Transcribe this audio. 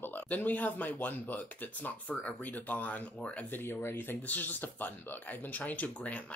Below. Then we have my one book that's not for a readathon or a video or anything. This is just a fun book. I've been trying to grant